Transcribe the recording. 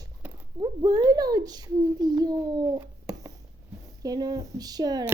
Bu böyle açılıyor. Yine bir şey öğrendim.